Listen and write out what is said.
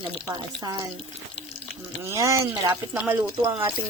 Kinabukasan. Ayan, malapit na maluto ang ating